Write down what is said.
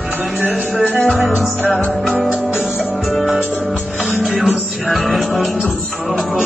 Indefensa, te vocearé con tus ojos.